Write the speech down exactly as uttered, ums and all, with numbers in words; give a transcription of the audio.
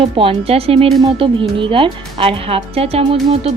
পঞ্চাশ এমএল মতো ভিনিগার আর হাফ চা চামচ মতো।